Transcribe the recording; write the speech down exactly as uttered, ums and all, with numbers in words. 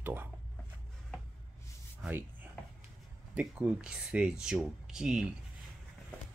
と。はい。で、空気清浄機。